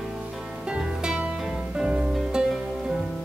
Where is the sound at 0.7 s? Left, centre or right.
Centre.